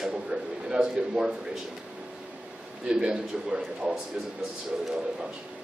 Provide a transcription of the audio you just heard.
Sample correctly. And as you get more information, the advantage of learning a policy isn't necessarily all that much.